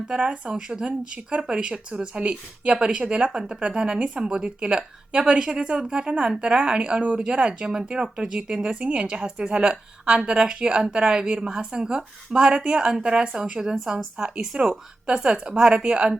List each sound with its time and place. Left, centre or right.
0.1 s a woman's voice: centre
14.4 s a woman's voice: centre